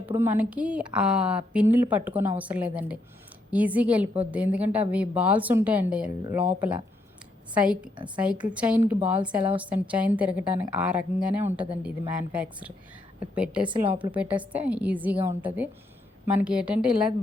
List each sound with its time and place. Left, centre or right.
0.1 s a woman's voice: centre
13.7 s a woman's voice: centre
14.1 s a woman's voice: centre